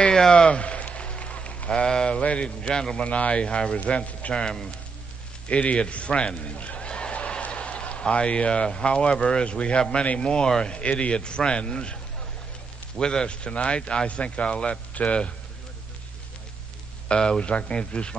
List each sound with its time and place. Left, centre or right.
0.0 s a sound: centre
3.1 s speech: left
17.1 s speech: centre